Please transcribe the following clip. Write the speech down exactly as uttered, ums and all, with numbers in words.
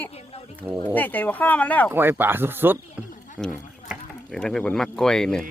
โอ้โห แน่ใจว่าฆ่ามันแล้ว ก้อยป่าสดๆอืมเดี๋ยวตั้งแต่คนมักก้อยเนี่ย